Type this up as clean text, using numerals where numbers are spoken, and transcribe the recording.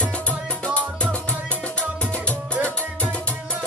جدائی دا ڈرنا ای جانی، ایہہ کی نہیں دل۔